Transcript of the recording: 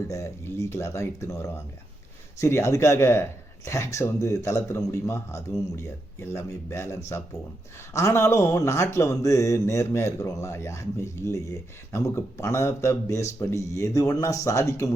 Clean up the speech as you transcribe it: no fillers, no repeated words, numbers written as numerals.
இல்லீகலாக தான் எடுத்துன்னு வருவாங்க. சரி, அதுக்காக டேக்ஸை வந்து தளர்த்திட முடியுமா? அதுவும் முடியாது. எல்லாமே பேலன்ஸாக போகணும். ஆனாலும் நாட்டில் வந்து நேர்மையாக இருக்கிறவங்களாம் யாருமே இல்லையே. நமக்கு பணத்தை பேஸ் பண்ணி எது ஒன்றா சாதிக்க.